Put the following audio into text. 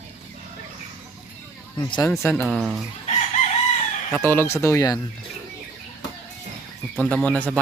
San san oh. Katulog sa duyan. Punta muna sa